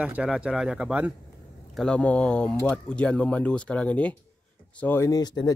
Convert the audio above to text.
Cara-caranya kaban kalau mau membuat ujian memandu sekarang ini. So ini standard.